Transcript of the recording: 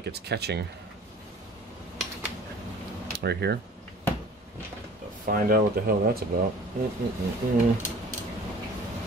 It's catching right here. Find out what the hell that's about.